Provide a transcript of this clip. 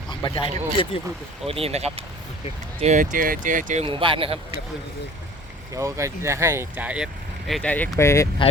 บรรยายพี่พูด โอ้นี่นะครับ เจอหมู่บ้านนะครับ เดี๋ยวก็จะให้จ่าเอสเอ้ยจ่าเอ็กไปถ่าย